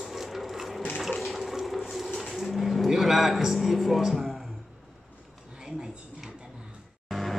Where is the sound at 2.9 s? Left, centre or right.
Centre.